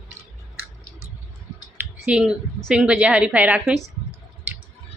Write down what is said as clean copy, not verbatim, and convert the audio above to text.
સિંગ ભજીયા હરીફાઈ રાખવીશ.